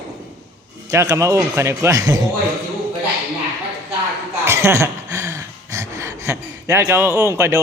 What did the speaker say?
เจ้าก็มาอุ้มข่อยหน่อยกว่า โอ้ย สิอุ้มไปได้ยาก มันก็ซ่าคือเก่า เจ้าก็มาอุ้มข่อยโด